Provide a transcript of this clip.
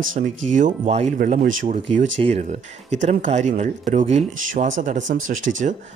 ശ്രമിക്കുകയോ വായിൽ വെള്ളമൊഴിച്ചു കൊടുക്കുകയോ ചെയ്യരുത്. ഇത്തരം കാര്യങ്ങൾ രോഗിയിൽ ശ്വാസതടസ്സം സൃഷ്ടിച്ച്